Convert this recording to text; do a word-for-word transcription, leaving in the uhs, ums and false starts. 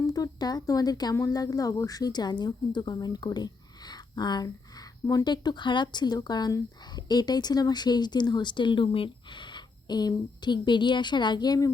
ট্যুরটা তোমাদের কেমন লাগলো অবশ্যই জানিও কিন্তু কমেন্ট করে। আর মনটা একটু খারাপ ছিল, কারণ এটাই ছিল আমার শেষ দিন হোস্টেল রুমের। ঠিক বেরিয়ে আসার আগে আমি।